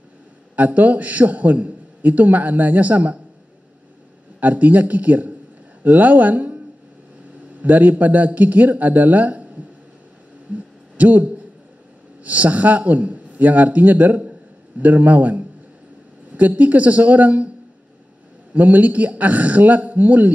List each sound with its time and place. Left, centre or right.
0.6 s a man's voice: right
4.4 s a man's voice: right
7.6 s a man's voice: right
11.0 s a man's voice: right
18.5 s a man's voice: right